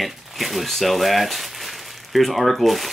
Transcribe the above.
Can't really sell that. Here's an article of